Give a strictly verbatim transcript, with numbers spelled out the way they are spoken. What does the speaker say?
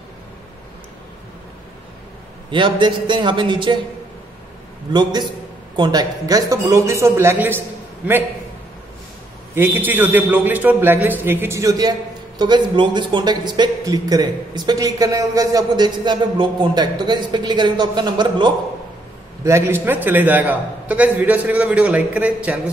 ये आप देख सकते हैं यहाँ पे नीचे block this contact. Guys तो ब्लॉक this और ब्लैक लिस्ट में एक ही चीज होती है, ब्लॉक लिस्ट और ब्लैक लिस्ट एक ही चीज होती है। तो guys block this contact इस पे क्लिक करें। इस पे क्लिक करने के बाद गाइस आपको देख सकते हैं यहाँ पे ब्लॉक कॉन्टैक्ट। तो गाइस इस पे क्लिक करेंगे तो आपका number block black list में चले जाएगा। तो गाइस वीडियो अच्छी लगी तो वीडियो को लाइक करें, चैनल को।